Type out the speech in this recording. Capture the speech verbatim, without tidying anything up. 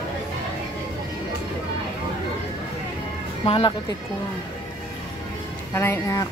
Mahalak iti ko. Kanay nga.